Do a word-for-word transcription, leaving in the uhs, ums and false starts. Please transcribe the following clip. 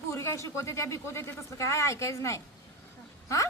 पुरी काय शिकवते त्या बिकवते ते तसलं काय ऐकायचं नाही. हा.